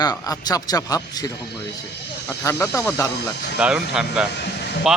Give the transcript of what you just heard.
আবছা আবছা ভাব সেরকম রয়েছে। আর ঠান্ডা তো আমার দারুণ লাগছে। দারুণ ঠান্ডা।